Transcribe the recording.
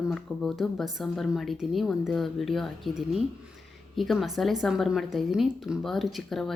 ಮಾಡ್ಕೋಬೋದು. ಬಸ್ ಸಾಂಬಾರು ಮಾಡಿದ್ದೀನಿ, ಒಂದು ವಿಡಿಯೋ ಹಾಕಿದ್ದೀನಿ. ಈಗ ಮಸಾಲೆ ಸಾಂಬಾರು ಮಾಡ್ತಾಯಿದ್ದೀನಿ, ತುಂಬ ರುಚಿಕರವಾಗಿ.